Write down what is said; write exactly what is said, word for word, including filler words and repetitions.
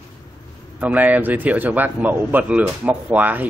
Hôm nay em giới thiệu cho bác mẫu bật lửa móc khóa hình.